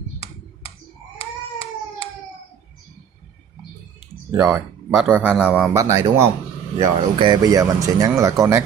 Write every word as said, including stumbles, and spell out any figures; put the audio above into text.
Rồi, pass wifi là pass này đúng không? Rồi ok, bây giờ mình sẽ nhấn là connect.